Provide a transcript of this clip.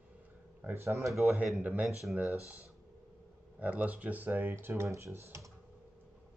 All right, so I'm going to go ahead and dimension this at, let's just say, 2 inches.